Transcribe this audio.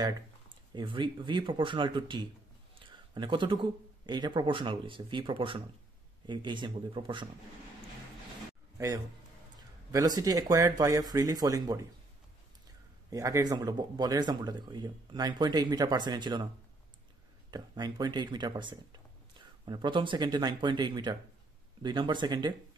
এই V proportional to টি, মানে কতটুকু, এইটা প্রপোর্শনাল বলেছে, ভি প্রপোর্শনাল, এই সিম্বল প্রপোর্শনাল। এই দেখো, velocity acquired by a freely falling body। এই আগের এক্সাম্পলটা, বলের এক্সাম্পলটা দেখো, এই যে 9.8 meter per second ছিল না? এটা 9.8 meter per second, মানে প্রথম সেকেন্ডে 9.8 মিটার, দুই নম্বর সেকেন্ডে।